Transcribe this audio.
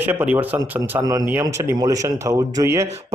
છે. પરિવર્તન સંસારનો નિયમ છે, ડિમોલિશન થવું જ જોઈએ.